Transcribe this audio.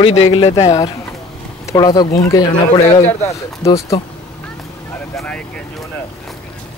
थोड़ी देख लेते हैं यार, थोड़ा सा घूम के जाना पड़ेगा दोस्तों।